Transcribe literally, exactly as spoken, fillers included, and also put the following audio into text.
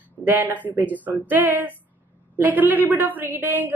Then a few pages from this, like a little bit of reading.